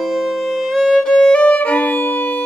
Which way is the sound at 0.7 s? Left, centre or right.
Centre.